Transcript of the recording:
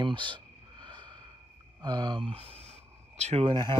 2.5.